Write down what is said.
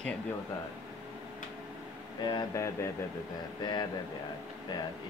Can't deal with that. Bad, bad, bad, bad, bad, bad, bad, bad, bad, bad.